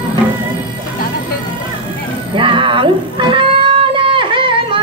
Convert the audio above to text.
양안에.